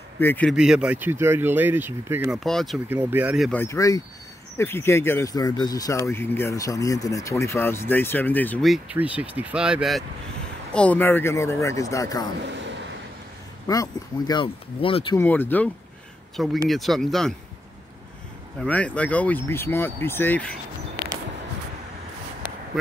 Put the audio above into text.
We could be here by 2:30 the latest if you're picking up parts, so we can all be out of here by 3. If you can't get us during business hours, you can get us on the internet 24 hours a day, 7 days a week, 365 at allamericanautorecords.com. Well, we got one or two more to do so we can get something done. All right, like always, be smart, be safe.